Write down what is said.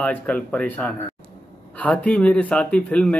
आजकल परेशान हैं। हाथी मेरे साथी फिल्म में।